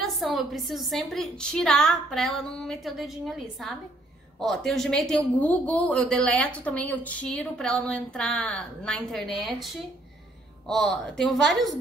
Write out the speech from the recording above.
Eu preciso sempre tirar pra ela não meter o dedinho ali, sabe? Ó, tem o Gmail, tem o Google, eu deleto também, eu tiro pra ela não entrar na internet. Ó, tenho vários.